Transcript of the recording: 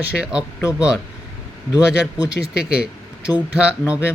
October 2025 থেকে 4 November.